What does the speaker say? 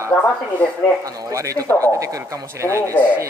悪いところが出てくるかもしれないですし。